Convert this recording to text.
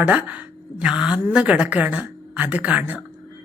ഞാന്ന് കിടക്കുകയാണ്, അത് കാണുക.